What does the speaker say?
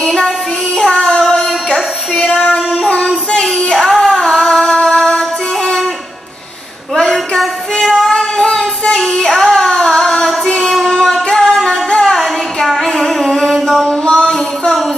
فيها ويكفر عنهم سيئاتهم وكان ذلك عند الله.